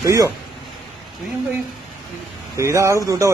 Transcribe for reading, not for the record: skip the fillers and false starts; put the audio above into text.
പെയ്യോ? പെയ്താ ആകെ ബുദ്ധിമുട്ടാ.